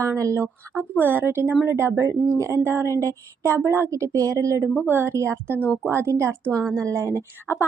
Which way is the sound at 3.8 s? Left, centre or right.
Right.